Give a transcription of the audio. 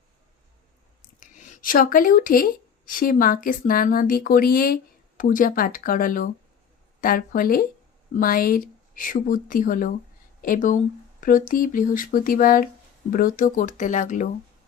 সকালে উঠে সে মাকে স্নান আদি করিয়ে পূজা পাঠ করালো। তার ফলে মায়ের সুবুদ্ধি হলো এবং প্রতি বৃহস্পতিবার ব্রত করতে লাগলো।